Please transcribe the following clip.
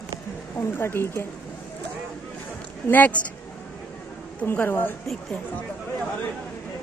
उनका ठीक है। नेक्स्ट तुम करवाओ, देखते हैं।